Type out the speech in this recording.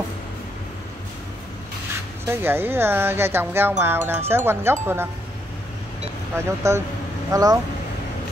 Xới gãy ra trồng rau màu nè, xới quanh gốc rồi nè. Rồi vô tư. Alo.